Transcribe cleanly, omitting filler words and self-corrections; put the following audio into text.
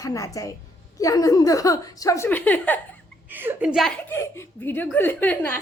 নাচায়, কি আনন্দ সবসময় জানে কি ভিডিও করলে না।